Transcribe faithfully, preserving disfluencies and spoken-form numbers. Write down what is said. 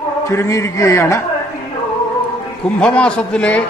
ചുരുങ്ങിയിരിക്കുകയാണ്. കുംഭമാസത്തിലെ.